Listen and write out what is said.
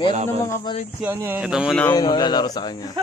Meron naman kapalit si ano yan. Ito muna ang maglalaro sa kanya.